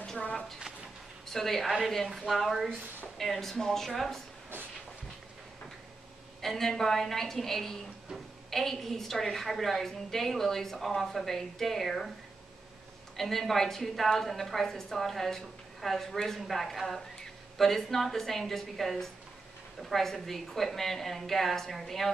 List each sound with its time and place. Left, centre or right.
0.2 s a sound: centre
1.2 s a woman's voice: centre
6.4 s a woman's voice: centre
13.1 s a woman's voice: centre